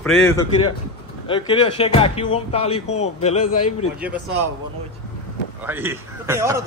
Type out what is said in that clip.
Surpresa, eu queria chegar aqui, o homem tá ali com... Beleza aí, Brito? Bom dia, pessoal. Boa noite. Aí. Tu tem hora?